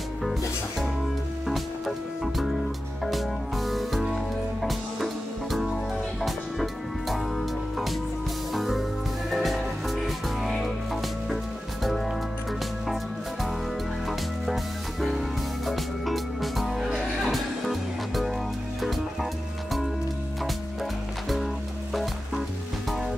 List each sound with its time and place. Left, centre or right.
1.5 s music: centre
21.9 s music: centre